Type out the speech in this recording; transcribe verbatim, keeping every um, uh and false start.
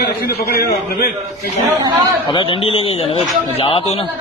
अबे डंडी लेके जाना जा तो ना।